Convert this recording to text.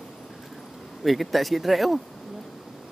Weh, ketat sikit track tu.